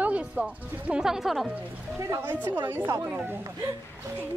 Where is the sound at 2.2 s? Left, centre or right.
Right.